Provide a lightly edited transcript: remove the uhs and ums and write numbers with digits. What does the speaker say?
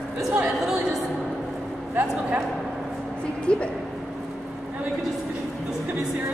This one, it literally just, that's what happened. So you can keep it. Yeah, we could just, this could be Sierra.